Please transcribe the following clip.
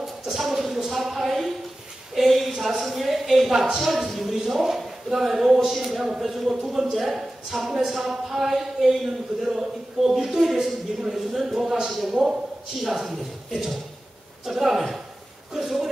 자, 3을 써주고 4파이 A 자승의 A dot 시간에서 미분이죠. 그 다음에 로 C는 그냥 곱해주고 두 번째 3분의 4파이 A는 그대로 있고 밀도에 대해서 미분을 해주면 로 dot이 되고 C 자승이 되죠. 됐죠? 자, 그 다음에 그래서.